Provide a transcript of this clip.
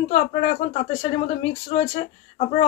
কিন্তু আপনারা এখন তাঁতের শাড়ির মধ্যে মিক্স রয়েছে, আপনারা।